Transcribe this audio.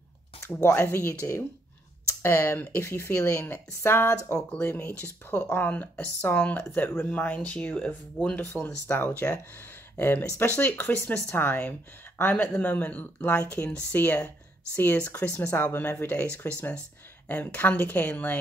Whatever you do, if you're feeling sad or gloomy, just put on a song that reminds you of wonderful nostalgia, especially at Christmas time. I'm at the moment liking Sia's Christmas album, Every Day is Christmas, Candy Cane Lane.